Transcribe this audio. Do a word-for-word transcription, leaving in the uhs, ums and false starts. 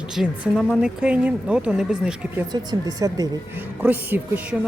Джинси на манекені, от вони без знижки п'ятсот сімдесят дев'ять. Кросівки, що на